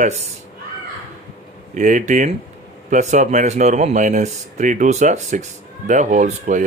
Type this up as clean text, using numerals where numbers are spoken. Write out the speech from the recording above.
Plus 18 plus or minus என்ன வருமா? Minus 3 2 are 6 the whole square.